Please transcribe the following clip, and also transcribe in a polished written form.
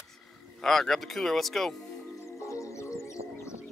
All right, grab the cooler, let's go.